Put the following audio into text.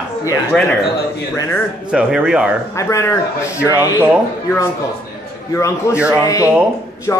Yeah. Brenner. Brenner. So here we are. Hi, Brenner. Your uncle. Your uncle. Your uncle. Your uncle.